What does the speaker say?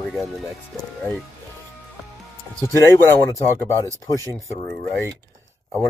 Again the next day, right? So today what I want to talk about is pushing through, right? I want